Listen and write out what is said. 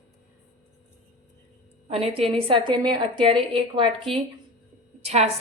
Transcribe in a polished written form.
અને તેની સાથે મેં અત્યારે એક વાટકી છાશ.